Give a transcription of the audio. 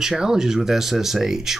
Challenges with SSH.